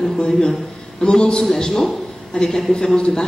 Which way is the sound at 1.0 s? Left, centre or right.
Left.